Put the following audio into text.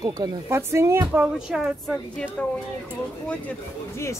Сколько она? По цене получается где-то у них выходит 10.